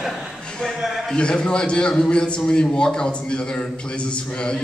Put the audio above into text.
You have no idea. I mean, we had so many walkouts in the other places where,